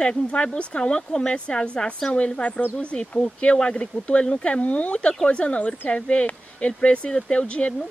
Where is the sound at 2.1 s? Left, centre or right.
Left.